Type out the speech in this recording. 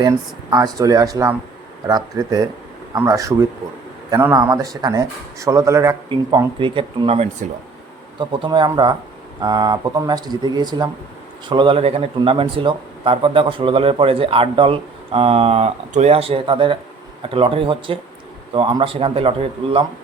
Friends, আজ চলে আসলাম রাত্রিতে আমরা সুবিদপুর, কেননা আমাদের সেখানে 16 দলের এক ping pong cricket tournament ছিল। তো প্রথমে আমরা প্রথম ম্যাচটি জিতে গিয়েছিলাম। 16 দলের এখানে টুর্নামেন্ট ছিল। তারপর দেখো 16 দলের পরে যে 8 দল চলে আসে তাদের একটা লটারি হচ্ছে। তো আমরা সেখান থেকে লটারি তুললাম।